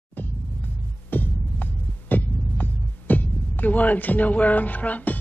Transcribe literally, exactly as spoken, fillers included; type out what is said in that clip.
You wanted to know where I'm from?